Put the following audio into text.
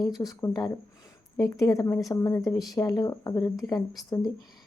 చూసుకుంటారు. వ్యక్తిగతమైన సంబంధిత విషయాల్లో అభివృద్ధి కనిపిస్తుంది.